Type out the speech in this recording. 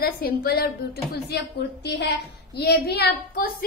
Simple और beautiful सी कुर्ती है। ये भी आपको।